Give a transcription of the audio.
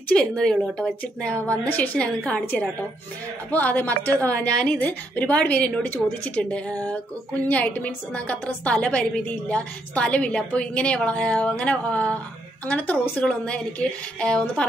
വരുന്നതേ ഉള്ളൂ കേട്ടോ. വെച്ചിട്ട് വന്ന ശേഷം ഞാൻ കാണിച്ചു തരാം കേട്ടോ. അപ്പോൾ അത് ഞാനിത് ഒരുപാട് പേര് എന്നോട് ചോദിച്ചിട്ടുണ്ട്, കുഞ്ഞായിട്ട് മീൻസ് നമുക്ക് അത്ര സ്ഥലപരിമിതി ഇല്ല, സ്ഥലമില്ല, അപ്പോൾ ഇങ്ങനെ അങ്ങനത്തെ റോസുകളൊന്ന് എനിക്ക് ഒന്ന്.